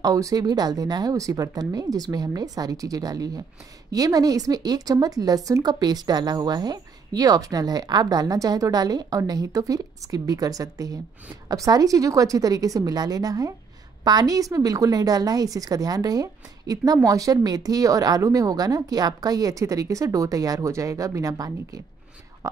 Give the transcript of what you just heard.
और उसे भी डाल देना है उसी बर्तन में जिसमें हमने सारी चीज़ें डाली है। ये मैंने इसमें 1 चम्मच लहसुन का पेस्ट डाला हुआ है, ये ऑप्शनल है, आप डालना चाहें तो डालें और नहीं तो फिर स्किप भी कर सकते हैं। अब सारी चीज़ों को अच्छी तरीके से मिला लेना है। पानी इसमें बिल्कुल नहीं डालना है, इस चीज़ का ध्यान रहे। इतना मॉइस्चर मेथी और आलू में होगा ना कि आपका ये अच्छी तरीके से डो तैयार हो जाएगा बिना पानी के।